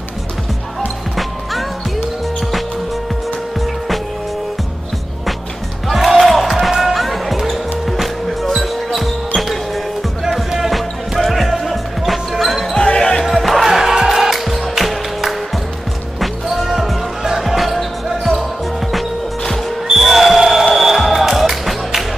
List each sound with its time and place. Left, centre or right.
5.9 s music: centre
11.1 s basketball bounce: centre
12.7 s basketball bounce: centre
13.2 s music: centre
19.9 s music: centre